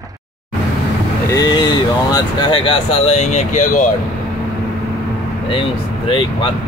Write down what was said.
Ei, vamos lá descarregar essa lenha aqui agora. Tem uns 3, 4